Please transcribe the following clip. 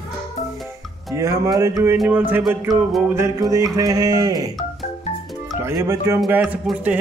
ये हमारे जो एनिमल्स हैं बच्चों वो उधर क्यों देख रहे हैं? तो आइए बच्चों हम गाय से पूछते हैं।